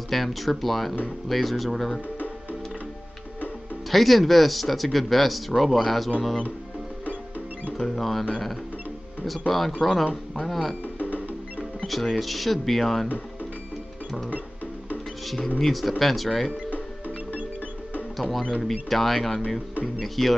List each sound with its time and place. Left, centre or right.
0.1 s speech: centre
3.9 s speech: centre
7.7 s speech: centre
9.8 s speech: centre
11.9 s speech: centre
15.2 s speech: centre
18.1 s speech: centre